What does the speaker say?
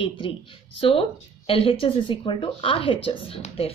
A3. So LHS is equal to RHS.